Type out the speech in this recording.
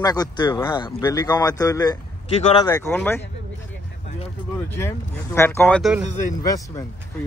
না করতে হবে। হ্যাঁ, বেলি কমাইতে হইলে কি করা যায় খোকন ভাই? You have to go to gym. You have to Fat কমাইতে হইলে? This is an investment for.